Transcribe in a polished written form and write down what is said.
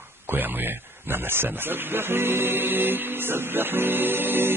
koja mu je nanesena. سبحي سبحي.